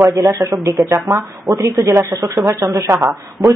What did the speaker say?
খোয়াই জেলা শাসক ডি কে চাকমা, অতিরিক্ত জেলা শাসক সুভাষ চন্দ্র সাহা।